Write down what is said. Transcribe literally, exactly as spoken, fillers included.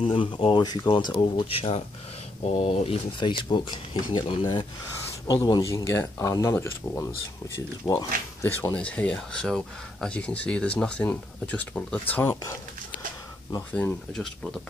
Them, or if you go onto Oval Chat or even Facebook, you can get them there. Other ones you can get are non-adjustable ones, which is what this one is here. So as you can see, there's nothing adjustable at the top, nothing adjustable at the